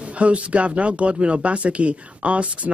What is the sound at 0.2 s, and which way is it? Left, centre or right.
Speech, right.